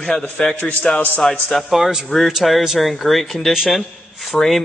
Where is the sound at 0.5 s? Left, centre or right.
Left.